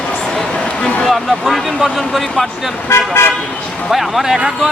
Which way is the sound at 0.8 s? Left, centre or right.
Left.